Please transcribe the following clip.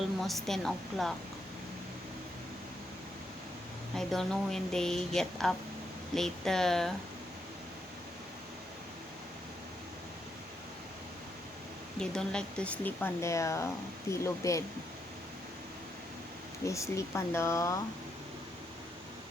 Almost 10 o'clock. I don't know when they get up later. They don't like to sleep on the pillow bed. They sleep on the